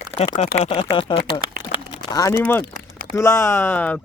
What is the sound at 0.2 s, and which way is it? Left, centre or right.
Speech, left.